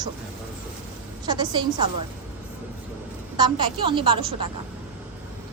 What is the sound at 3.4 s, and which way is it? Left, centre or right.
Speech, centre.